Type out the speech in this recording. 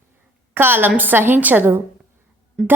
కాలం సహించదు.